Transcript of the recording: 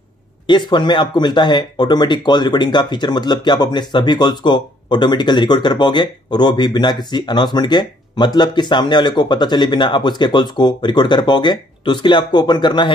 इस फोन में आपको मिलता है automatic call recording का फीचर, मतलब कि आप अपने सभी कॉल्स को ऑटोमेटिकली रिकॉर्ड कर पाओगे और वो भी बिना किसी अनाउंसमेंट के, मतलब कि सामने वाले को पता चले बिना आप उसके कॉल्स को रिकॉर्ड कर पाओगे। तो उसके लिए आपको ओपन करना है।